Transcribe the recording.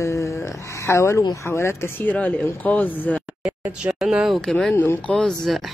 حاولوا محاولات كثيرة لإنقاذ حياة جنى وكمان إنقاذ.